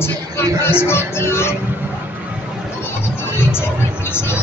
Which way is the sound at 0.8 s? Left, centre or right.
Left.